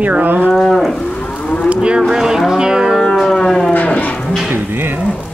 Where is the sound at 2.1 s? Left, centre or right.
Centre.